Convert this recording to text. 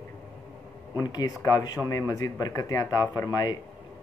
उनकी इस काविशों में मज़ीद बरकतें अता फ़रमाए।